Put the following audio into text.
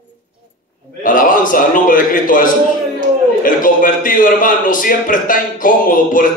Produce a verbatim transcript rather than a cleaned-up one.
Alabanza al nombre de Cristo Jesús. El convertido, hermano, siempre está incómodo por